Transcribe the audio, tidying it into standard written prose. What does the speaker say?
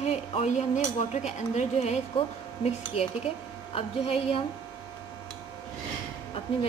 है और ये हमने वाटर के अंदर जो है इसको मिक्स किया है, ठीक है। अब जो है ये हम अपनी।